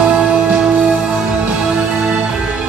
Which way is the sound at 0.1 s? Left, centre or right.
Centre.